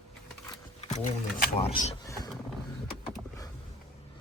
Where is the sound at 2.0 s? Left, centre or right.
Centre.